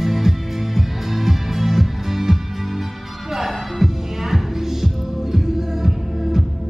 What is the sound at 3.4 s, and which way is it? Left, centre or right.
Music, centre.